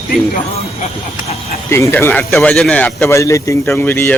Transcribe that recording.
টিংটং 8টা বাজে না, 8টা বাজলেই টিংটং বেরিয়ে যাবে।